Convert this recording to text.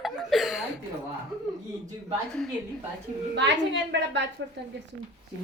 ಆಯ್ತಿರವಾ ಈ ಬಾಚಿಂಗಿಯಲ್ಲಿ ಬಾಚಿಂಗಿ. ಬಾಚಿಂಗ್ ಏನ್ ಬೇಡ, ಬಾಚ್ ಕೊಡ್ತಂಗೆ ಸುಮ್ನೆ.